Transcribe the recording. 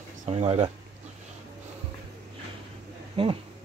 Something like that.